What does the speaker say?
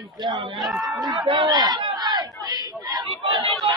Down, Adam. Squeeze down.